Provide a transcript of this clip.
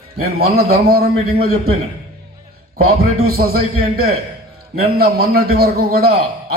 నేను మొన్న ధర్మవరం మీటింగ్లో చెప్పాను, కోఆపరేటివ్ సొసైటీ అంటే నిన్న మొన్నటి వరకు కూడా.